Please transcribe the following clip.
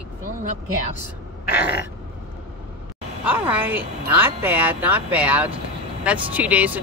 Filling up gas. All right, not bad, not bad. That's 2 days of